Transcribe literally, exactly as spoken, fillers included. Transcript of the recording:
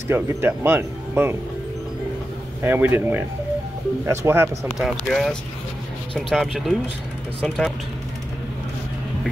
Go get that money. Boom. And we didn't win. That's what happens sometimes, guys. Sometimes you lose, and sometimes.